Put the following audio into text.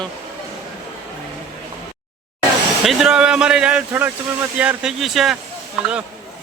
મિત્રો, હવે અમારી દાળ થોડાક સમયમાં તૈયાર થઈ ગઈ છે. જો.